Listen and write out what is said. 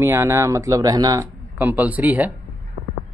आना मतलब रहना कंपलसरी है।